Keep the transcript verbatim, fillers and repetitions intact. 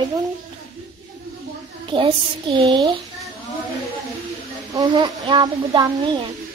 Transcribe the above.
I don't guess के यहाँ पे बादाम नहीं है।